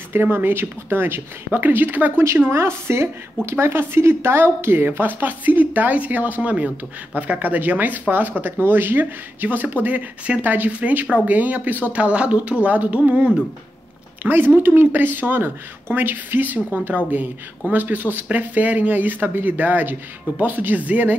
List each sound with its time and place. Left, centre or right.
0.1 s speech: right
2.2 s a woman's voice: right
14.2 s speech: right